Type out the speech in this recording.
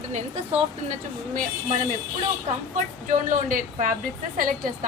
ఎంత సాఫ్ట్ ఉండొచ్చు. మనం ఎప్పుడూ కంఫర్ట్ జోన్లో ఉండే ఫ్యాబ్రిక్స్ సెలెక్ట్ చేస్తాం.